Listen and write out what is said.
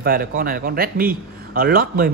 Về được con này là con Redmi ở Note 11.